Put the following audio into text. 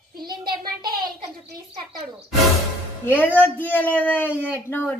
పిల్లిని తెమ్మంటే ఎలుక జుట్టు తీసుకొస్తాడు. ఏదో తీయలేవే, ఎట్నో.